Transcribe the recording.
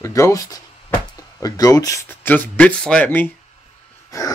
A ghost? A ghost just bitch slapped me.